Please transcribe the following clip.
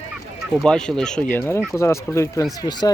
Побачили, що є. На ринку зараз продають, в принципі, все.